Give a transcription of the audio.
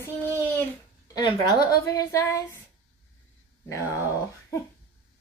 Does he need an umbrella over his eyes? No.